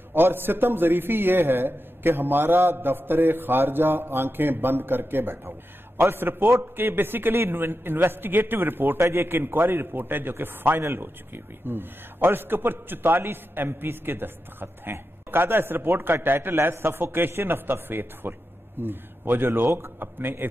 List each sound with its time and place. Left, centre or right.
0.1 s a man's voice: right